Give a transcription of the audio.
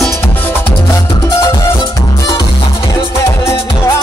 Aquel que le dio.